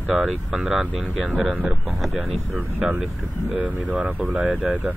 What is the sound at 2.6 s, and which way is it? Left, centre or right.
Speech, centre.